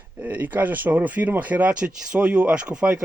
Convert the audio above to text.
І каже, що агрофірма херачить сою, аж кофайка.